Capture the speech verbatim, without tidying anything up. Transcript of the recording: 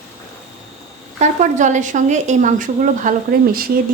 তারপর জলের সঙ্গে এই মাংসগুলো ভালো করে মিশিয়ে দিই।